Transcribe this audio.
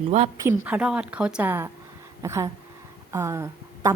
ว่าพิมพรอดเขาจะนะคะ ต